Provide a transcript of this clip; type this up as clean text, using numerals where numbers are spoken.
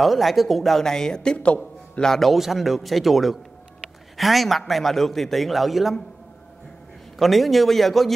Ở lại cái cuộc đời này tiếp tục là độ sanh được, xây chùa được. Hai mặt này mà được thì tiện lợi dữ lắm. Còn nếu như bây giờ có